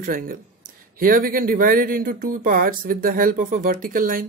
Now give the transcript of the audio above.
Triangle. Here we can divide it into two parts with the help of a vertical line.